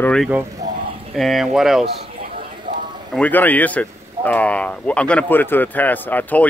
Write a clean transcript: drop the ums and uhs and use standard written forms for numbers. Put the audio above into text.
Rico. And what else? And we're gonna use it. I'm gonna put it to the test. I told